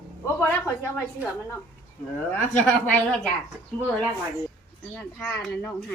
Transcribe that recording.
โอ้บ่แล้วขอเชียวไว้เชื่อมันเนาะ เออจะไปแล้วจ้ะเบื่อแล้วก่อนดิ อันนั้นท่าน่ะน้อง